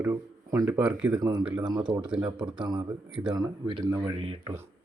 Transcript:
ഒരു വണ്ടി പാർക്ക് ചെയ്തിരിക്കണ കണ്ടില്ല, നമ്മുടെ തോട്ടത്തിന്റെ അപ്പുറത്താണത്. ഇതാണ് വരുന്ന വഴി കേട്ടോ.